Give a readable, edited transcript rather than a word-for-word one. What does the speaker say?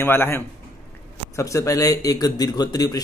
वाला है। सबसे पहले एक दीर्घोत्तरीय।